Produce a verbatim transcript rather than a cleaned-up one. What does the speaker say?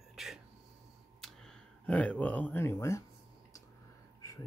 All right, well, anyway, show